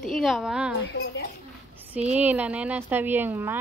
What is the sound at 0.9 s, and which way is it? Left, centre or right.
Speech, left.